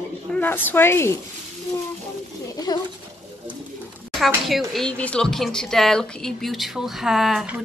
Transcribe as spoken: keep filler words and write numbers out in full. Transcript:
Isn't that sweet? Yeah, thank you. How cute Evie's looking today. Look at your beautiful hair.